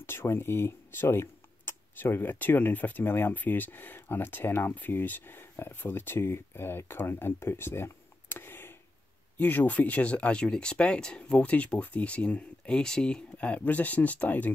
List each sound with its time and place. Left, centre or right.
0.0 s speech: left